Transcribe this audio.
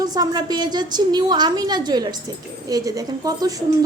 আমরা পেয়ে যাচ্ছি নিউ আমিনা জুয়েলার্স থেকে। এই যে দেখেন কত সুন্দর।